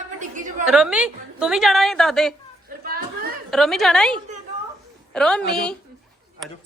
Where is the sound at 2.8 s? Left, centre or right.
Right.